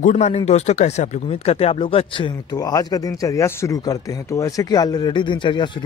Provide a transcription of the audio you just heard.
Good morning दोस्तों, कैसे आप लोग? उम्मीद करते हैं आप लोग अच्छे हैं। तो आज का दिनचर्या शुरू करते हैं। तो ऐसे कि ऑलरेडी दिनचर्या शुरू।